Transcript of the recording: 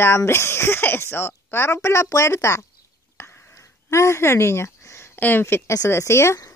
Hambre. Eso. Va a romper la puerta. Ah, la niña. En fin, eso decía.